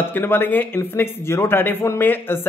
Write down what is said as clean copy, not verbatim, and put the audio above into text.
बात करने वाले हैं Infinix 030 phone में।